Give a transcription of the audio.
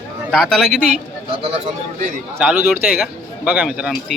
दाताला किती? दाताला चालू सोडते ती. चालू जोडते का? बघा मित्रांनो.